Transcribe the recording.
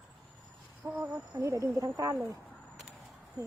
โอ้อันนี้เดี๋ยวดึงไปทั้งก้านเลย